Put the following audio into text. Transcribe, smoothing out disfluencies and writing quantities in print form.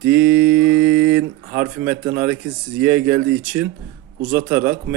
Din harfi metten hareketsiz Y geldiği için uzatarak.